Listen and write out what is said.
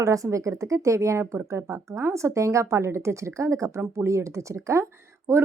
ரசம் வைக்கிறதுக்கு தேவையான பொருட்கள் பார்க்கலாம். ஸோ தேங்காய் பால் எடுத்து வச்சுருக்கேன். அதுக்கப்புறம் புளி எடுத்து வச்சுருக்கேன். ஒரு